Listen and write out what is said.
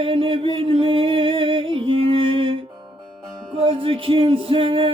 Bilmeyi gözü kimse.